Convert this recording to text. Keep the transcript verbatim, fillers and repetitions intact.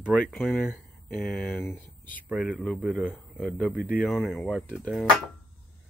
Brake cleaner and sprayed it a little bit of uh, W D on it and wiped it down.